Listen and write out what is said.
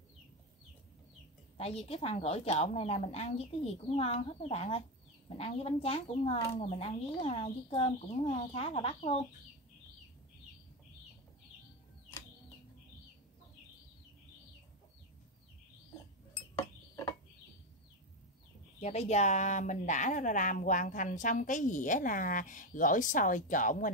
Tại vì cái phần gỏi trộn này là mình ăn với cái gì cũng ngon hết mấy bạn ơi. Mình ăn với bánh tráng cũng ngon, rồi mình ăn với cơm cũng khá là bắt luôn. Và bây giờ mình đã làm hoàn thành xong cái dĩa là gỏi xoài trộn rồi.